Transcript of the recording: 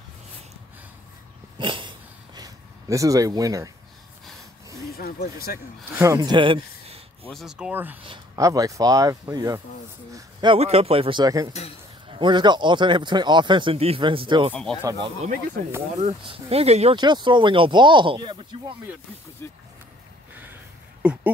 This is a winner. You trying to play for second? I'm dead. What's the score? I have like 5. What do you have? Yeah, we could play for second. We're just going to alternate between offense and defense still. I'm all-time ball. Let me get some water. Nigga, you're just throwing a ball. Yeah, but you want me at peak position. Ooh.